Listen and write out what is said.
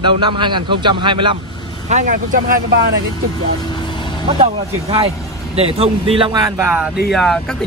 Đầu năm 2025, 2023 này cái trục bắt đầu là triển khai để thông đi Long An và đi các tỉnh.